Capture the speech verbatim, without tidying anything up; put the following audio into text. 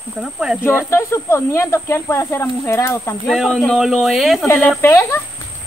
Usted no puede decir eso. Yo estoy suponiendo que él puede ser amujerado también. Pero no lo es. Si se le pega.